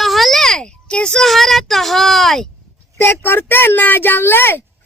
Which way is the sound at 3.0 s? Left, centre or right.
Left.